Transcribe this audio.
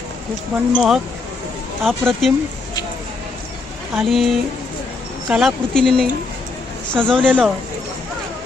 खूप मनमोहक, अप्रतिम आणि कलाकृतीने सजवलेलं.